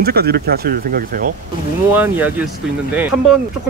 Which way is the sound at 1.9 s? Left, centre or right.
Centre.